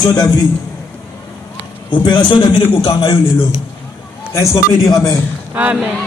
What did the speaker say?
David. Opération David ekokanga yo lelo. Est-ce qu'on peut dire amen? Amen.